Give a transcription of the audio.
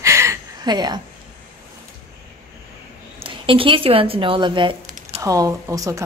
But yeah. In case you wanted to know, Lavette Hall also